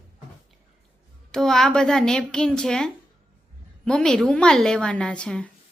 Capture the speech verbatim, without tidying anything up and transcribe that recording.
તો આ બધા નેપકિન છે. મમ્મી, રૂમાલ લેવાના છે.